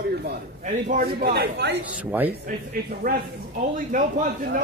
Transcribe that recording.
Any part of your body. Any part of your body. Swipe. It's a rest. Only no punching, no.